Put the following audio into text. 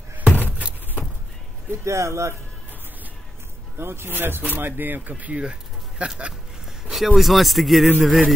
Get down, Lucky. Don't you mess with my damn computer. She always wants to get in the video.